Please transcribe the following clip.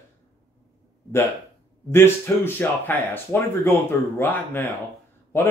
That this too shall pass. Whatever you're going through right now,